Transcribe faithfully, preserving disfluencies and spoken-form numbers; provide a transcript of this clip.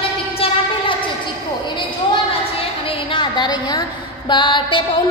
Picture આપેલા છે, ચિત્રો, એને જોવાના છે અને એના આધારે અહીંયા ટેપ.